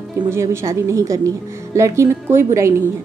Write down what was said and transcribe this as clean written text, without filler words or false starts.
कि मुझे अभी शादी नहीं करनी है। लड़की में कोई बुराई नहीं है।